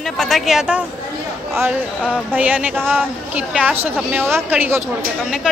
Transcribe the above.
हमने पता किया था और भैया ने कहा कि प्याज तो सब में होगा, कढ़ी को छोड़ के, तो हमने।